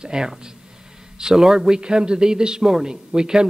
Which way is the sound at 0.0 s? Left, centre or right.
Centre.